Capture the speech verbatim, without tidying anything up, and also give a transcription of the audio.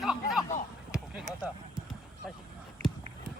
오케이, 갔다.